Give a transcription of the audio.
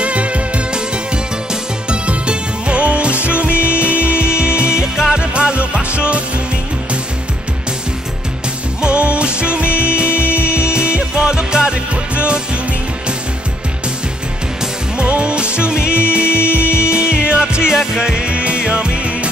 মৌসুমি কার ভালোবাসো তুমি? মৌসুমি বলো কার খোঁজো তুমি? মৌসুমি আছি একাই আমি।